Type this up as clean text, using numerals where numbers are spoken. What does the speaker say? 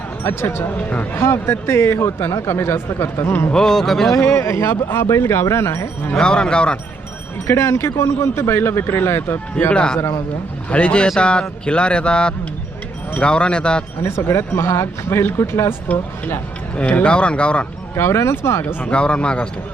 अच्छा. हा, तर ते होतं ना, कमी जास्त करतात. हो, कमी. मग हा बैल गावरान आहे? गावरान, गावरान. इकडे आणखी कोणकोणते बैल विक्रीला येतात या बाजारामध्ये? हळीचे येतात, खिलार येतात, गावरान येतात. आणि सगळ्यात महाग बैल कुठला असतो? गावरान, गावरान. गावरानच महाग असतो. गावरान महाग असतो.